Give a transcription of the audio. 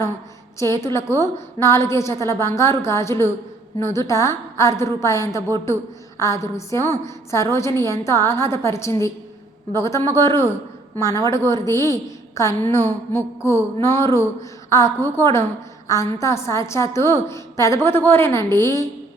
చేతులకు 4 జతల బంగారు గాజులు, నుదుట అర్ధ రూపాయంత బొట్టు. ఆ దృశ్యం సరోజని ఎంతో ఆహ్లాదపరిచింది. బొగతమ్మగోరు, మనవడగోరిది కన్ను, ముక్కు, నోరు, ఆ కూకోవడం అంతా సాక్షాత్తు పెదబొగతగోరేనండి.